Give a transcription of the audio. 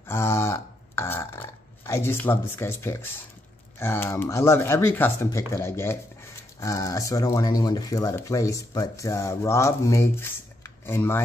I just love this guy's picks. I love every custom pick that I get, so I don't want anyone to feel out of place, but Rob makes, in my